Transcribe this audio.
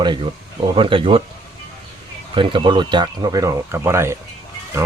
ได้หยุด โอ้ เพิ่นก็หยุด เพิ่นก็บ่รู้จักเนาะพี่น้อง ก็บ่ได้ เอา